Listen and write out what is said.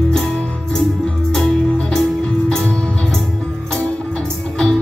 (no speech)